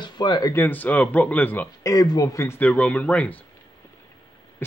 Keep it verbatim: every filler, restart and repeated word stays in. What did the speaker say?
Fight against uh, Brock Lesnar, everyone thinks they're Roman Reigns.